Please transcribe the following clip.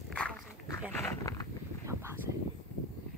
Pause it. Okay, no, pause it.